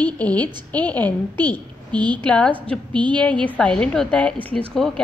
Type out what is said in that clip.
P class जो P है ये साइलेंट होता है, इसलिए इसको क्या